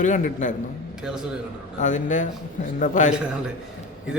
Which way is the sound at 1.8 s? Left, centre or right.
Left.